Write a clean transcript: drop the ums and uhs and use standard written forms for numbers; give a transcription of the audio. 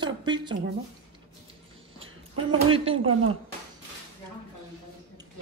Our pizza, Grandma. Grandma, what do you think, Grandma?